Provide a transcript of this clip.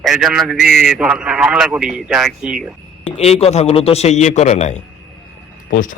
এর জন্য যদি তোমার নামে মামলা করি, এটা কি? এই কথাগুলো তো সে ইয়ে করে নাই, পোস্ট।